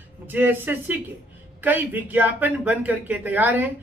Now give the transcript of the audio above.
JSSC के कई विज्ञापन बन करके तैयार हैं।